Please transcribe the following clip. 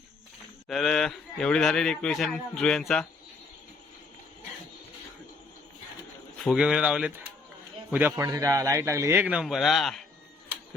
तर एवढी झाले डेकोरेशन जुयांचा. फुगे वगैरे लावलेत. उद्या फोडण्यासाठी लाईट लागली, एक नंबर. हा.